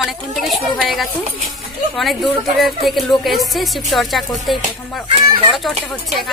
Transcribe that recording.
অনেকক্ষণ থেকে শুরু হয়ে গেছে, অনেক দূর দূরের থেকে লোক এসছে শিব চর্চা করতে। এই প্রথমবার অনেক বড় চর্চা হচ্ছে এখানে।